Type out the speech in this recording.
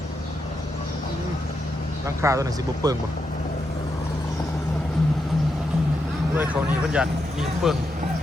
หลังคาตัวนี้สิบ่เปิงบ่ ด้วยเขานี่เพิ่นยันนี่เปิง